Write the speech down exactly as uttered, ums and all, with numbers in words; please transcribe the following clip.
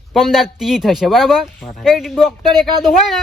પમદાર તી થશે, બરાબર? એ ડોક્ટર એકાદો હોય ને.